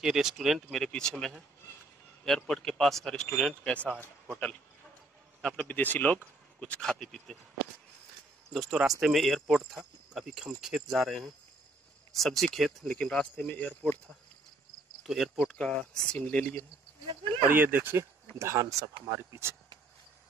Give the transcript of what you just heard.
ये रेस्टोरेंट मेरे पीछे में है, एयरपोर्ट के पास का रेस्टोरेंट कैसा है होटल, यहाँ पर विदेशी लोग कुछ खाते पीते हैं। दोस्तों रास्ते में एयरपोर्ट था, अभी हम खेत जा रहे हैं, सब्जी खेत, लेकिन रास्ते में एयरपोर्ट था तो एयरपोर्ट का सीन ले लिए हैं। और ये देखिए धान सब हमारे पीछे।